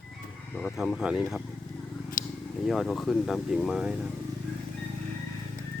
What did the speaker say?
เราก็ทำอาหารนี้นะครับ ให้ยอดเขาขึ้นตามกิ่งไม้นะครับ